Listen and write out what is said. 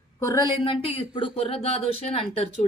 కొర్రలు ఏంటంటే ఇప్పుడు కొర్ర ద్వాదశి అని అంటారు.